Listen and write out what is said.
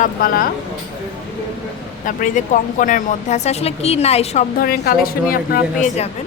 বালা, তারপরে এই যে কঙ্কনের মধ্যে আছে। আসলে কি নাই, সব ধরনের কালেকশনই আপনারা পেয়ে যাবেন।